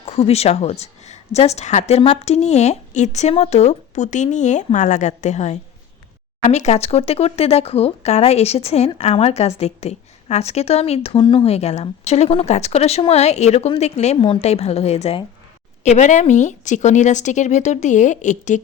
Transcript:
খুবই সহজ, জাস্ট হাতের মাপটি নিয়ে ইচ্ছে মতো পুঁতি নিয়ে মালা গাঁথতে হয়। আমি কাজ করতে করতে দেখো কারা এসেছেন আমার কাজ দেখতে। আজকে তো আমি ধন্য হয়ে গেলাম। আসলে কোনো কাজ করার সময় এরকম দেখলে মনটাই ভালো হয়ে যায়। এবারে আমি চিকন ইলাস্টিকের ভেতর দিয়ে একটি